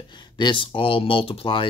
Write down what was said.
This all multiplies.